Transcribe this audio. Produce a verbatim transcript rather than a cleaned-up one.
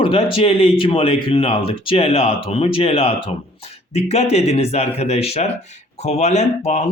Burada C L iki molekülünü aldık. C L atomu, C L atomu. Dikkat ediniz arkadaşlar. Kovalent bağlı.